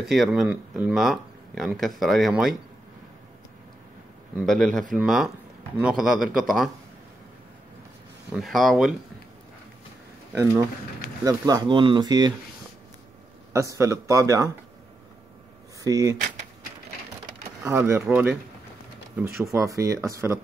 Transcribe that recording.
كثير من الماء، يعني نكثر عليها مي، نبللها في الماء، وناخذ هذه القطعة ونحاول انه إذا بتلاحظون انه فيه أسفل الطابعة في هذه الرولة اللي بتشوفوها في أسفل.